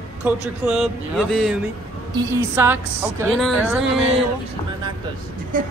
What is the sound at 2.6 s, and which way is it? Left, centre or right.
Speech, centre.